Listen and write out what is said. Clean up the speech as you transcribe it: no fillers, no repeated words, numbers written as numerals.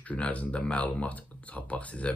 Gün ərzində məlumat tapaq sizə.